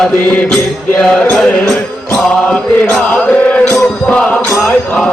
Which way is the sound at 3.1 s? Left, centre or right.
Centre.